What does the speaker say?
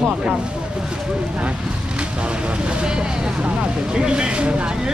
来。